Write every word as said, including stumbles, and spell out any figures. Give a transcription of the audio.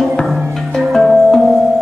(no speech)